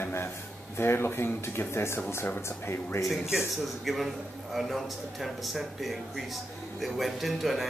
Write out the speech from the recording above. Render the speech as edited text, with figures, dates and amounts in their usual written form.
IMF, they're looking to give their civil servants a pay raise. St. Kitts has announced a 10% pay increase. They went into an